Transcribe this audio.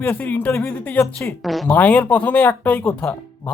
Interview দিতে যাচ্ছি। মায়ের প্রথমে একটাই কথা,